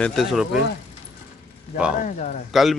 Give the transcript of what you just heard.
35 रुपये पाव। कल।